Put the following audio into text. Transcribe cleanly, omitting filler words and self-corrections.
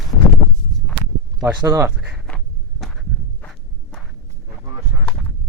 Başladım artık. Arkadaşlar.